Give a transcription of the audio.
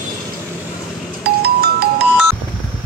(no speech)